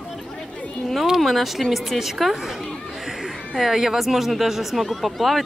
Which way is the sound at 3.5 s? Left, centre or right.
Centre.